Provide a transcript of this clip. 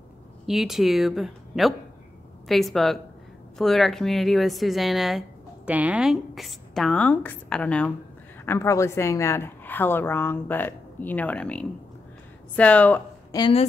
YouTube, nope, Facebook, Fluid Art Community with Susanna Dancks, I don't know. I'm probably saying that hella wrong, but you know what I mean. So in this